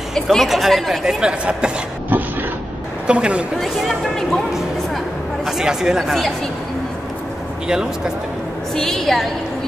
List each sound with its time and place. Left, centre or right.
0.1 s speech: centre
3.1 s speech: centre
3.5 s a sound: centre
5.4 s speech: centre
7.6 s speech: centre
8.7 s speech: centre